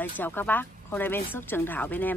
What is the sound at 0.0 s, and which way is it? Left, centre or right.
Speech, centre.